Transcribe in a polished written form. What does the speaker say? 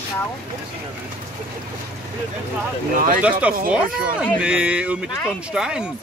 Ist das da vorne? Nee, irgendwie ist doch ein Stein.